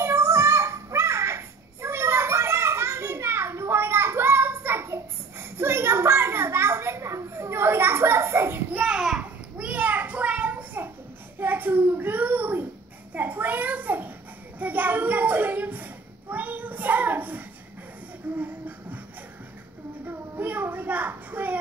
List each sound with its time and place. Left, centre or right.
0.0 s child singing: right
8.7 s a sound: centre
18.3 s music: centre
20.1 s child singing: right